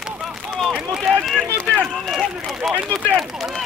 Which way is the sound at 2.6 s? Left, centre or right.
Centre.